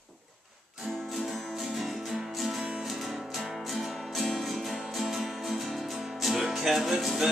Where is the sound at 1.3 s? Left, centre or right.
Centre.